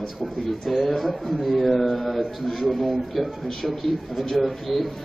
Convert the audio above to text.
Propriétaire, et toujours donc Shoki Ranger qui est.